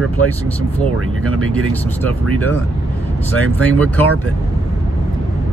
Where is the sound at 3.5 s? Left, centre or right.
Centre.